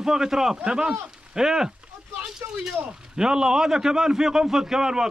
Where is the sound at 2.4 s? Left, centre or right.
Right.